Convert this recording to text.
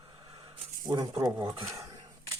Будемо пробувати.